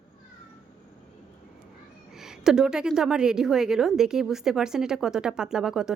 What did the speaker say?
তো ডোটা কিন্তু আমার রেডি হয়ে গেল। দেখেই বুঝতে পারছেন এটা কতটা পাতলা বা কতটা।